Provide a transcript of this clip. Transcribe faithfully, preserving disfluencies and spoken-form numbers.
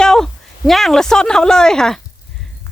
ยวย่างแล้วส้นเขาเลยค่ะ